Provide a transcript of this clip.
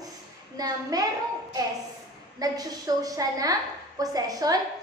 Na merong S, nagsushow siya ng possession.